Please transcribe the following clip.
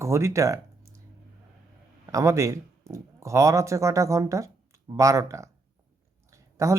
ঘড়িটা আমাদের ঘর আছে কয়টা ঘন্টার? 12টা। তাহলে।